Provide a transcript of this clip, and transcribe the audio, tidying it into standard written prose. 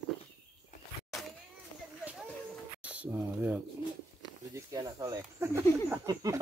Nah, lihat. Rezeki anak soleh.